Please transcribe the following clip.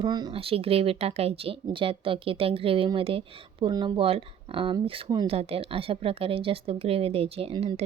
अशी ग्रेव्ही टाकायची, ज्यात की त्या ग्रेव्हीमध्ये पूर्ण बॉल मिक्स होऊन जातील अशा प्रकारे जास्त ग्रेव्ही द्यायची. नंतर.